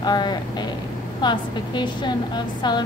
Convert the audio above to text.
Are a classification of